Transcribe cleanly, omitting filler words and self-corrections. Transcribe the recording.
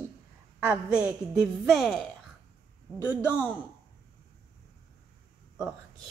Avec des vers dedans. Orc.